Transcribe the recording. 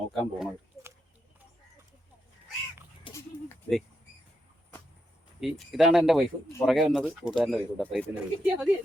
നോക്കാൻ പോണത്. ദേ, ഇതാണ് എന്റെ വൈഫ്. പുറകെ വന്നത് കൂട്ടുകാരന്റെ വൈഫ്, പ്രീത്തിന്റെ വൈഫ്.